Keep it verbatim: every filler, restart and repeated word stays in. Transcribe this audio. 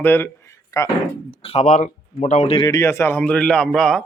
আমাদের খাবার মোটামুটি রেডি আছে আলহামদুলিল্লাহ। আমরা।